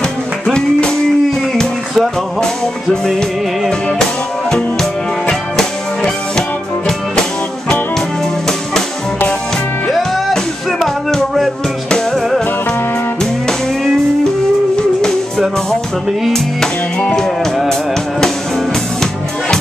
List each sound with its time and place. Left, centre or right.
0.5 s music: centre
4.5 s music: centre
9.8 s music: centre
15.0 s music: centre
17.1 s music: centre